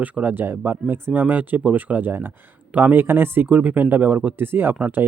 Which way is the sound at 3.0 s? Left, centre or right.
Right.